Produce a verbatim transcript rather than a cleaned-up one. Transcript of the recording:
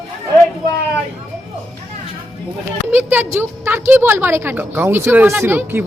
মিথ্যের যুগ, তার কি বলবার এখানে? কিছু বলার কাউন্সিলর এসেছিল নেই। কি?